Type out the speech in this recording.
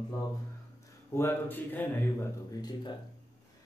मतलब हुआ तो ठीक है, नहीं हुआ तो भी ठीक है।